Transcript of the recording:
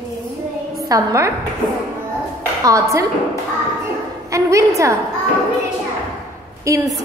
Summer, autumn, and winter. In